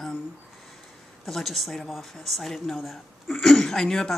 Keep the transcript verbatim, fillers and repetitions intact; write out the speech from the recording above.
Um, the legislative office. I didn't know that. I knew about.